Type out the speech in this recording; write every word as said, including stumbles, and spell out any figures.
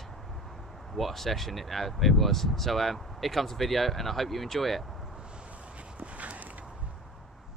What a session it, uh, it was. So um, here comes the video and I hope you enjoy it.